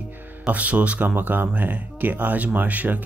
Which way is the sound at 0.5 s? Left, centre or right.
Right.